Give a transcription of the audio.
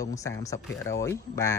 ង់30%បាទ។